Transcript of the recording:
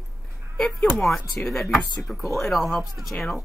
If you want to, that'd be super cool. It all helps the channel.